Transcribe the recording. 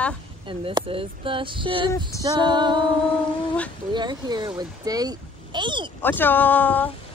And this is the Shift Show. We are here with day 8. Ocho.